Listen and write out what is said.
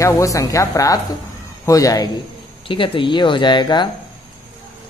वो संख्या प्राप्त हो जाएगी। ठीक है, तो ये हो जाएगा।